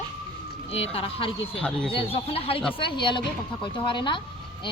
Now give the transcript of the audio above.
তারা হারি গেছে। হারিয়ে গেছে। যে যখন হারি গেছে, হিয়া লগে কথা কইতে পারে না।